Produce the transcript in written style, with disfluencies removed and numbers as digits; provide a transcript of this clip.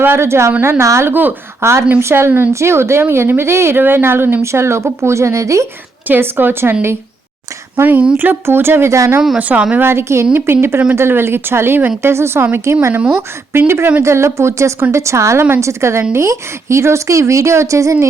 తెల్లవారుజామున 4:06 నుంచి ఉదయం 8:24 లోపు పూజ అనేది చేసుకోవచ్చండి. మన ఇంట్లో పూజ విధానం, స్వామివారికి ఎన్ని పిండి ప్రమిదలు వెలిగించాలి, వెంకటేశ్వర స్వామికి మనము పిండి ప్రమిదల్లో పూజ చేసుకుంటే చాలా మంచిది కదండి. ఈ రోజుకి ఈ వీడియో వచ్చేసి.